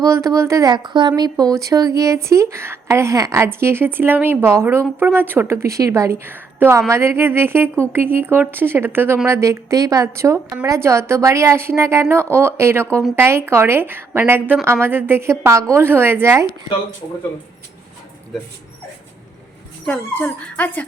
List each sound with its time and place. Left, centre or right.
0.0 s speech: right
0.6 s speech: right
1.5 s speech: right
3.3 s a woman's voice: right
6.2 s a woman's voice: right
9.2 s speech: right
10.7 s a woman's voice: right
20.1 s speech: left